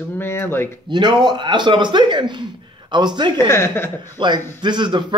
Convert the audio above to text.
Superman? Like, You know, that's what I was thinking. I was thinking, like, this is the